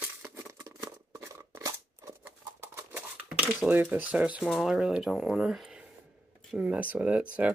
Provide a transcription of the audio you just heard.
This loop is so small, I really don't want to mess with it, so.